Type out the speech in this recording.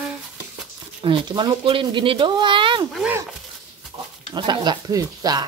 Cuman mukulin gini doang. Mana? Masa nggak bisa?